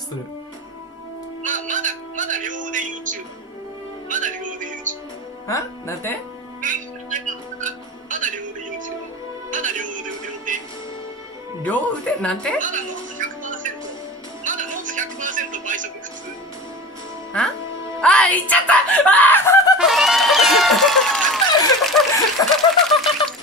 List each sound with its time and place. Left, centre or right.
1.4 s music: right
4.1 s speech: right
5.5 s speech: centre
6.6 s music: right
11.6 s a woman's voice: centre
12.5 s music: right
17.3 s a woman's voice: centre
19.8 s a sound: centre